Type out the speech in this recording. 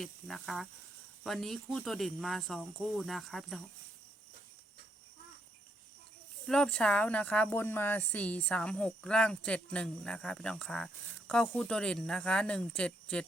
นะคะ วันนี้คู่ตัวเด่นมา2คู่นะคะพี่น้อง รอบเช้านะคะ บนมา4 3 6ล่าง7 1นะคะพี่น้องคะเข้าคู่ตัวเด่นนะคะ1 7 7